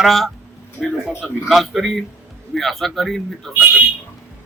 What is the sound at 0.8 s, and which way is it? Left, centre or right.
Speech, left.